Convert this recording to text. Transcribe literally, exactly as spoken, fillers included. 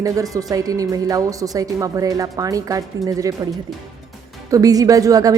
નગર સોસાયટીની મહિલાઓ સોસાયટીમાં ભરાયેલા પાણી કાઢતી નજરે પડી હતી. તો બીજી બાજુ આગામી